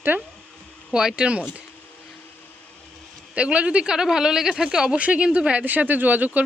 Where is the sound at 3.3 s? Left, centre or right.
Right.